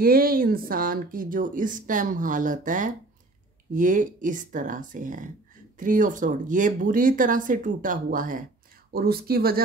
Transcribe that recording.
ये इंसान की जो इस टाइम हालत है ये इस तरह से है, three of sword, ये बुरी तरह से टूटा हुआ है और उसकी वजह।